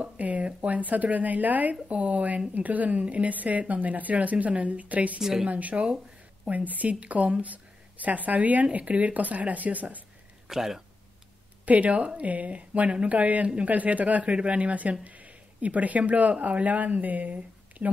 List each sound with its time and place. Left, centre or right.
0.0 s a sound: right
0.6 s speech: right
5.2 s speech: centre
5.5 s speech: right
7.4 s speech: right
10.5 s speech: centre
11.6 s speech: right
14.3 s speech: right